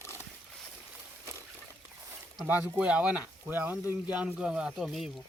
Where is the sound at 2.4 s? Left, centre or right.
Centre.